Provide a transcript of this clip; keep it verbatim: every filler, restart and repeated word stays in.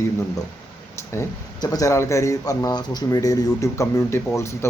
ചെയ്യുന്നുണ്ടോ? ഏഹ് ചിലപ്പോൾ ചില ആൾക്കാർ ഈ പറഞ്ഞ സോഷ്യൽ മീഡിയയിൽ യൂട്യൂബ് കമ്മ്യൂണിറ്റി പോളിസിലത്തെ.